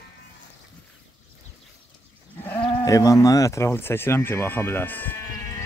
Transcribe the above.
Heyvanları ətraflı çəkirəm ki, baxa bilərsiniz.